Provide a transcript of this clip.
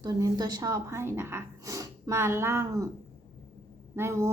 ตัวเน้นตัวชอบให้นะคะ มาล่าง ในว